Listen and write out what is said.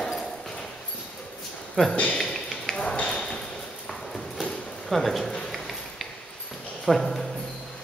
Come on. Come on, Benji. Come on.